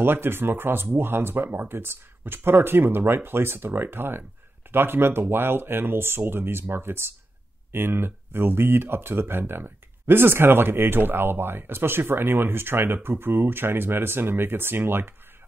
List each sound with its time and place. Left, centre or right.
0.0 s speech: right